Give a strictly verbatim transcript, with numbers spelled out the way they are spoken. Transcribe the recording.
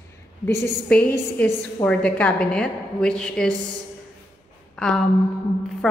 This space is for the cabinet, which is um, from